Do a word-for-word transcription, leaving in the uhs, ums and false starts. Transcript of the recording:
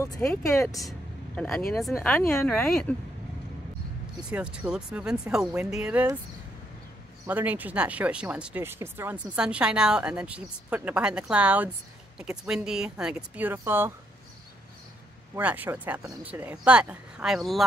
Take it. An onion is an onion, right? You see those tulips moving? See how windy it is? Mother Nature's not sure what she wants to do. She keeps throwing some sunshine out and then she keeps putting it behind the clouds. It gets windy, then it gets beautiful. We're not sure what's happening today, but I have a lot.